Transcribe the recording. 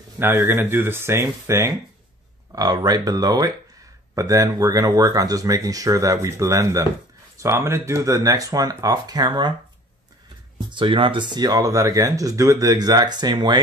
Now you're gonna do the same thing right below it, but then we're gonna work on just making sure that we blend them. So I'm gonna do the next one off camera, so you don't have to see all of that again. Just do it the exact same way.